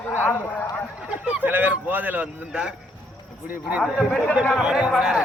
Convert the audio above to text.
சில பேர் போதையில வந்திருந்தா இப்படி இப்படி.